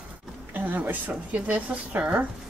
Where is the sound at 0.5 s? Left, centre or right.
Right.